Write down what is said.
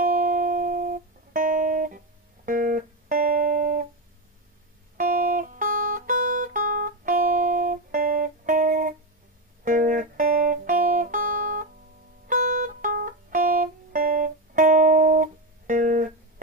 (no speech)